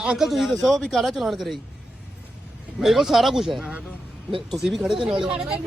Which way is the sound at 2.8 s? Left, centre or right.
Centre.